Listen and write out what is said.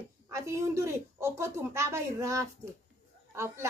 Ati duri okkotum dhaaba irraa hafte.